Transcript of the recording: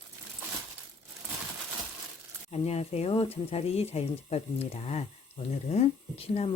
안녕하세요. 잠자리 자연집밥입니다. 오늘은 취나물.